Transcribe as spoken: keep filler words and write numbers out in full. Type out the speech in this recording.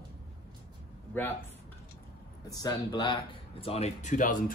Wrapped, it's satin black. It's on a two thousand.